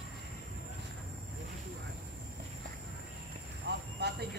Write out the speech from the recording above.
អត់បាទ។